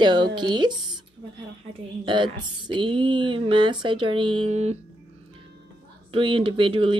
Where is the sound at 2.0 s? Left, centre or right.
Centre.